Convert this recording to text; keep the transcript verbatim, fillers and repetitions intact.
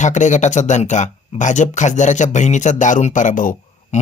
ठाकरे गटाचा दणका, भाजप खासदाराच्या बहिणीचा दारुण पराभव.